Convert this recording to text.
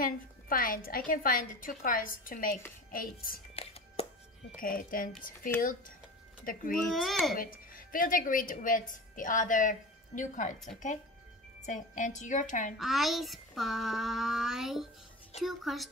I can find the two cards to make 8. Okay, then fill the grid with the other new cards. Okay, so and your turn. I spy two cards.